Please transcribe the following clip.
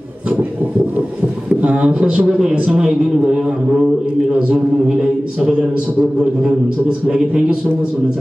First of all त यहाँसम्म आइदिनु भयो, हाम्रो मेरो हजुर मुभीलाई सबैजनाले सपोर्ट गरिदिँदै हुनुहुन्छ, त्यसको लागि thank you so much भन्न।